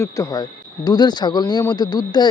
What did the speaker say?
যুক্ত হয়। দুধের ছাগল নিয়মিত দুধ দেয়।